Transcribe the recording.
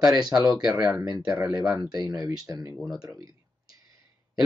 Es algo que es realmente relevante y no he visto en ningún otro vídeo. El